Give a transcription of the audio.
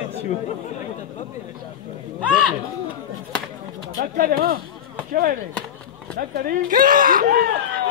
دکه دی، ها شوی دی، دکه دی.